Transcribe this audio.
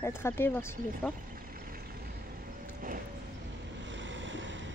L'attraper, voir s'il est fort.